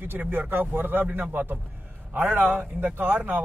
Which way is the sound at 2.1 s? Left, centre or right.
Right.